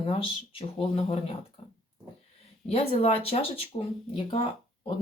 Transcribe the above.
Наш чохол на горнятка. Я взяла чашечку, яка